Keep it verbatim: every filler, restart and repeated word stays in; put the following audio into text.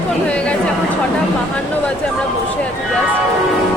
হয়ে গেছে, এখন ছটা বাহান্ন বাজে, আমরা বসে আছি জাস্ট।